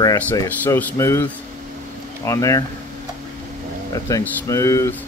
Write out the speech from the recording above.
Assay is so smooth on there. That thing's smooth.